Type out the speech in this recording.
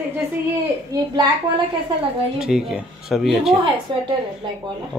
जैसे ये ब्लैक वाला कैसा लग रहा है? ठीक है, सभी अच्छे। ये वो है स्वेटर है ब्लैक वाला।